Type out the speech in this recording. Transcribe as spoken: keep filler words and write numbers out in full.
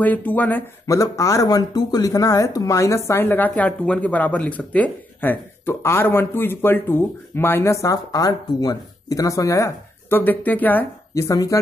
है, ये to one है, मतलब R one two को लिखना है तो माइनस साइन लगा के are to one के बराबर लिख सकते हैं। तो R one two is equal to minus of R two one, इतना समझ आया। तो अब देखते हैं क्या है ये समीकरण।